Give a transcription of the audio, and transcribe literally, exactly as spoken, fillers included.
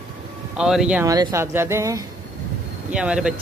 और ये हमारे साहबजादे हैं, ये हमारे बच्चे।